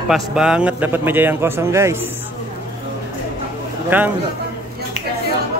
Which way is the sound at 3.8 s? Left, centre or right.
Centre.